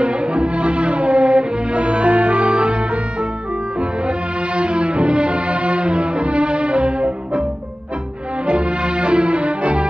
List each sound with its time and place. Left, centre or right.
0.0 s music: right
4.6 s music: right
8.5 s music: right